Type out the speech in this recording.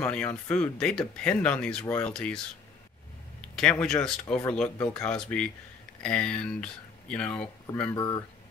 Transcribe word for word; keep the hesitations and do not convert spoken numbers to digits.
Money on food. They depend on these royalties. Can't we just overlook Bill Cosby and, you know, remember